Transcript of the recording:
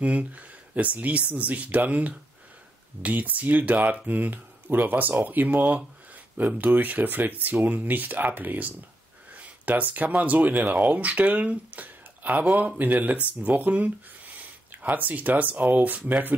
Es ließen sich dann die Zieldaten oder was auch immer durch Reflexion nicht ablesen. Das kann man so in den Raum stellen, aber in den letzten Wochen hat sich das auf merkwürdige